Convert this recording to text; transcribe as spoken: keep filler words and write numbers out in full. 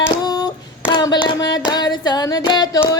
આવું, થાંભલામાં દર્શન દેતો.